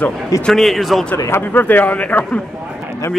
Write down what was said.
So he's turning 8 years old today. Happy birthday, Ahmed. And then we